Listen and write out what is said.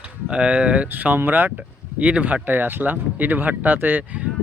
সম্রাট ইট ভাট্টায় আসলাম। ইট ভাট্টাতে।